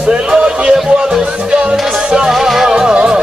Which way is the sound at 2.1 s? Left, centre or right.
Centre.